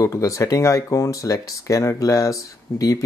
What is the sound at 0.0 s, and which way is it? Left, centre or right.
Speech, left.